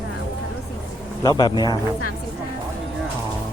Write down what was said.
อะโวคาโด40 แล้วแบบเนี้ยครับ 35 อ๋อ